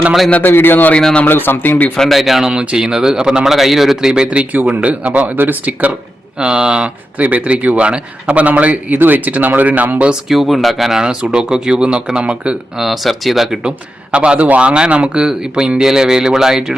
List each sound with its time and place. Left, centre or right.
0.4 s speech: left
0.9 s speech: centre
1.2 s speech: left
2.0 s speech: centre
2.5 s a man's voice: centre
4.3 s speech: right
6.4 s speech: centre
10.2 s a man's voice: centre; by 12.5 s right
12.7 s speech: centre
13.7 s a man's voice: centre